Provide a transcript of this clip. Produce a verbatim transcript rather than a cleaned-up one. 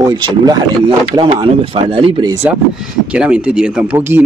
O il cellulare nell'altra mano per fare la ripresa, chiaramente diventa un pochino.